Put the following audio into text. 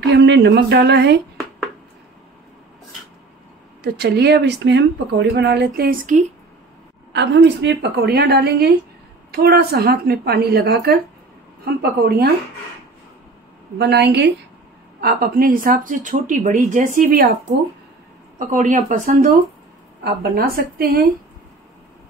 हमने नमक डाला है। तो चलिए अब इसमें हम पकौड़ी बना लेते हैं इसकी। अब हम इसमें पकौड़ियाँ डालेंगे। थोड़ा सा हाथ में पानी लगाकर हम पकौड़ियाँ बनाएंगे। आप अपने हिसाब से छोटी बड़ी जैसी भी आपको पकौड़ियाँ पसंद हो आप बना सकते हैं।